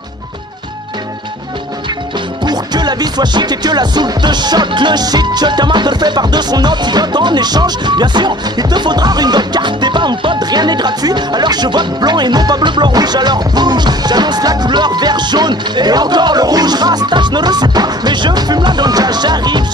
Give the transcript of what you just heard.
Pour que la vie soit chic et que la soul te choque, le shit, que ta main te le fait par de son antidote en échange. Bien sûr, il te faudra une autre carte, t'es pas mon pote, rien n'est gratuit. Alors je vote blanc et non pas bleu, blanc, rouge. Alors bouge, j'annonce la couleur vert, jaune et encore le rouge. Rasta, je ne le suis pas, mais je fume la ganja, j'arrive.